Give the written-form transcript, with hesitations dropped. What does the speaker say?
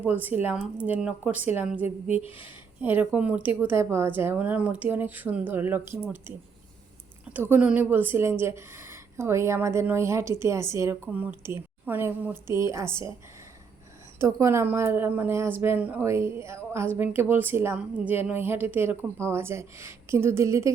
বলছিলাম যে নক করছিলাম যে দিদি এরকম মূর্তি কোথায় পাওয়া যায়, ওনার মূর্তি অনেক সুন্দর, লক্ষ্মী মূর্তি। তখন উনি বলছিলেন যে ওই আমাদের নৈহাটিতে আছে এরকম মূর্তি, অনেক মূর্তি আছে। তখন আমার মানে হাজব্যান্ড, ওই হাজব্যান্ডকে বলছিলাম যে নৈহাটিতে এরকম পাওয়া যায়, কিন্তু দিল্লিতে।